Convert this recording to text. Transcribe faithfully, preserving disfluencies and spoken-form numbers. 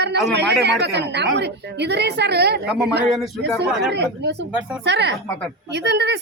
ಅದನ್ನ ಮಾಡೇ ಮಾಡ್ತೀವಿ ನಾವು. ಇದ್ರಿ ಸರ್. ತಮ್ಮ ಮನವಿಯನ್ನು ಸ್ವೀಕಾರ ಮಾಡಿ. ಸರ್. ಮಾತಾಡಿ. ಇದನ್ರಿ.